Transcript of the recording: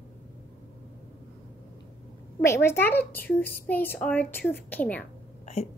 Wait, was that a toothpaste or a tooth came out?